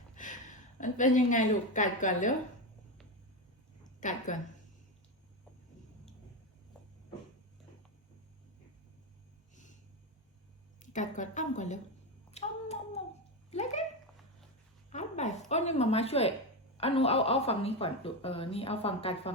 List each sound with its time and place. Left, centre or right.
0.2 s a sound: centre
0.8 s a woman's voice: centre
4.0 s a woman's voice: centre
10.8 s a woman's voice: centre
12.3 s a sound: centre
13.5 s speech: centre
14.8 s speech: centre